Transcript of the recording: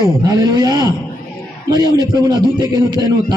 Hallelujah. મરિયમને પ્રભુના દૂતે કીધું, તેનું.